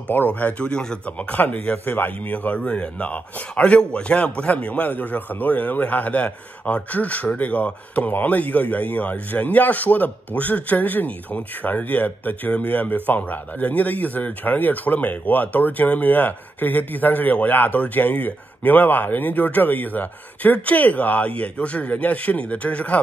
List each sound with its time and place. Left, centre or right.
0.1 s speech: left; by 1.1 s centre
1.3 s a man's voice: left